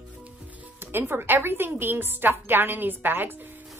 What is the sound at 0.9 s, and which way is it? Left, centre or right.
A woman's voice, right.